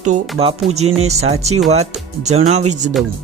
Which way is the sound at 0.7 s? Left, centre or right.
Right.